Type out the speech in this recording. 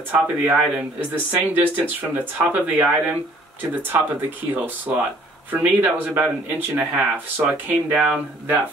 The top of the item is the same distance from the top of the item to the top of the keyhole slot. For me, that was about 1.5 inches, so I came down that